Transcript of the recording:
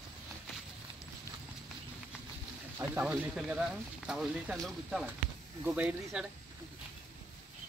అది తలలు తీసారు కదా, తలలు తీసి అందులో గుచ్చాలి. ఇంకో బయట తీసాడు.